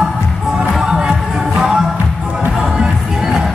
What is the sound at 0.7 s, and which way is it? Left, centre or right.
Music, centre.